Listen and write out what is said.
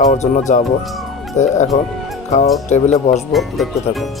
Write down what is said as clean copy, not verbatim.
খাওয়ার জন্য যাব। তো এখন খাওয়ার টেবিলে বসবো, দেখতে থাকুন।